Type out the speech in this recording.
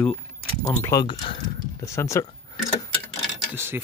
You unplug the sensor, just see if